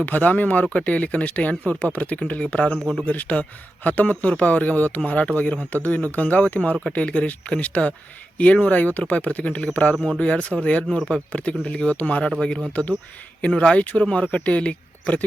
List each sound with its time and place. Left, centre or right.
0.0 s speech: left
2.7 s speech: centre
3.0 s speech: left
12.4 s speech: centre
13.4 s speech: left